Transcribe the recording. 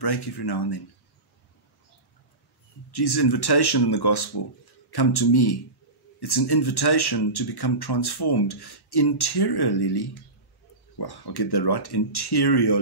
Break every now and then. Jesus' invitation in the gospel, come to me. It's an invitation to become transformed interiorly. Well, I'll get that right. Interiorly.